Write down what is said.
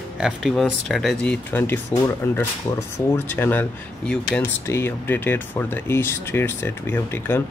FT1 Strategy 24_4 channel. You can stay updated for the each trades that we have taken.